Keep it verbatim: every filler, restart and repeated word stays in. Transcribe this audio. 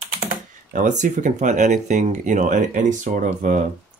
Now let's see if we can find anything, you know, any, any sort of uh,